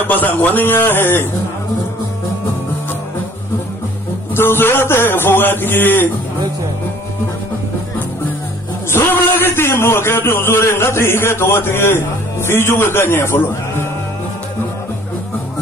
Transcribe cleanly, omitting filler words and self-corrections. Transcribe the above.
Basankɔniya ye. Donsoya tɛ fugatigi ye. Solomilaki ti mɔgɔ kɛ donso ye nka t'i kɛ tɔgɔtigi ye f'i jogo ka ɲɛ fɔlɔ.